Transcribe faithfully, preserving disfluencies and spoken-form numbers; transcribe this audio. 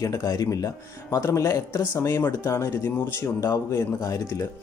കാര്യമില്ല. മാത്രമല്ല, എത്ര സമയമെടുത്താണ് രതിമൂർച്ച ഉണ്ടാവുക എന്ന കാര്യത്തിൽ